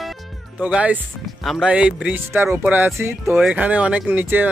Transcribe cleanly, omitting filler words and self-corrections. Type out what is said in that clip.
তো গাইস আমরা এই ব্রিজটার ওপরে আছি। তো এখানে অনেক নিচে।